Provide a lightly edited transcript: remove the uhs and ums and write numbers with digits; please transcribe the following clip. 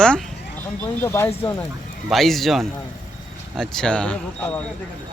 এখন পর্যন্ত 22 জন আছে। 22 জন। আচ্ছা।